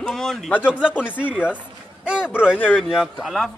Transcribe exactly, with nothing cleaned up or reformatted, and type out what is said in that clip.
Omondi. Na joke zako ni serious. Eh bro, yenyewe ni actor. Alafu.